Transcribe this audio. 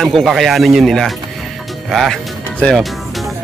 Kung kakayanin yun nila. Ah, sa'yo.